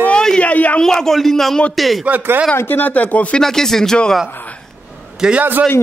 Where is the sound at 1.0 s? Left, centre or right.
Centre.